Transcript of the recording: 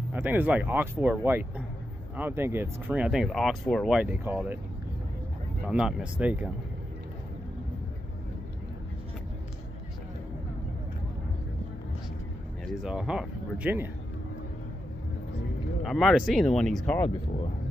I think it's like Oxford white. I don't think it's cream. I think it's Oxford white they call it, if I'm not mistaken. Yeah, these are, huh, Virginia. I might have seen one of these cars before.